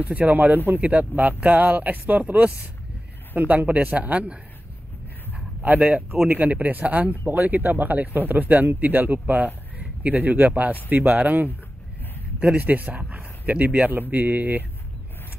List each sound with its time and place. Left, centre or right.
0.0 s speech: right
5.3 s a sound: right
6.2 s a man's voice: right
14.1 s speech: right